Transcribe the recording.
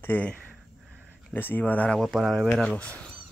Les iba a dar agua para beber a los.